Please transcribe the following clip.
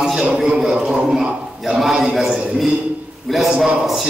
Kuanzisha vyombo vya kutoa huduma ya maji ngazi ya jamii. Wilaya ya Sumbawanga.